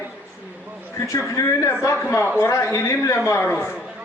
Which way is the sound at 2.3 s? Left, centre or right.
Left.